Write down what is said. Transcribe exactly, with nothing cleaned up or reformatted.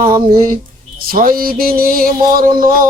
আমি ছয় দিনই মরণ।